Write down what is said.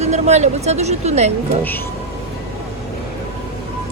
Нормально, бо це дуже тоненько. Може.